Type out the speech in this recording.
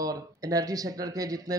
और energy sector के जितने।